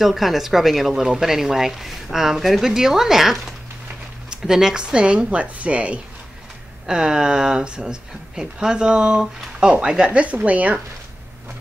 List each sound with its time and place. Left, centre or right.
0.0 s a woman's voice: centre; by 5.9 s right
6.9 s a woman's voice: centre